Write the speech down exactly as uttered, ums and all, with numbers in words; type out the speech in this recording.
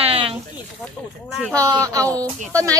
าง พอเอาต้นไม้